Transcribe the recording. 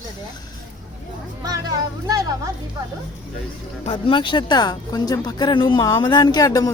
పద్మాక్షత కొంచెం పక్కన, నువ్వు మామదానికే అడ్డం.